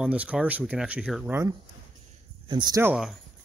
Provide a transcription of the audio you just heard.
On this car so we can actually hear it run. And Stella.